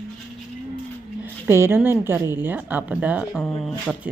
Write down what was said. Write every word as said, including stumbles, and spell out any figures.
പേരൊന്നും എനിക്കറിയില്ല. അപ്പോൾ ദാ കുറച്ച്.